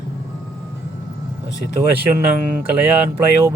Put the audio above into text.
Sitwasyon ng Kalayaan Flyover.